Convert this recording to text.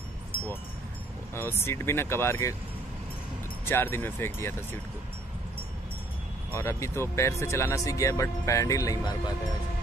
वो सीट भी ना कबार के 4 दिन में फेंक दिया था सीट को। और अभी तो पैर से चलाना सीख गया, बट पैंडल नहीं मार पाता है आज।